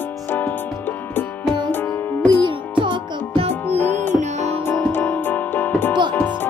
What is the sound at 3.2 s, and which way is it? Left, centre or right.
Music, left.